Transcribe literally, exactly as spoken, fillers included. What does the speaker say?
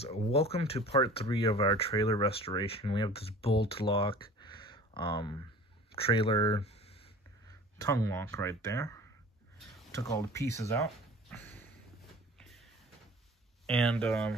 Welcome to part three of our trailer restoration. We have this bolt lock um, trailer tongue lock right there. Took all the pieces out. And um,